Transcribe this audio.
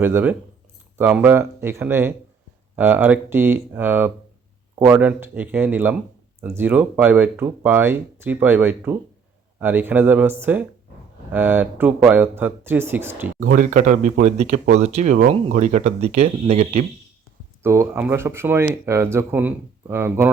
হয়ে যাবে। তো আমরা এখানে আরেকটি কোয়াড্রেন্ট এখানে নিলাম 0, pi by 2, pi, 3 pi by 2, আর এখানে যাবে হচ্ছে 2 পাই, অর্থাৎ 360। ঘড়ির কাঁটার বিপরীত দিকে পজিটিভ এবং ঘড়ি কাঁটার দিকে নেগেটিভ। তো আমরা সবসময় যখন গণনা